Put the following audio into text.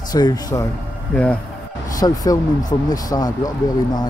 Too, so yeah. So filming from this side, we've got a really nice